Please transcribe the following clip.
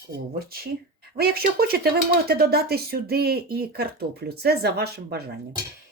Овочі. Ви, якщо хочете, ви можете додати сюди і картоплю. Це за вашим бажанням.